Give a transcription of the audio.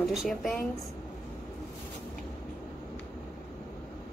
Does she have bangs?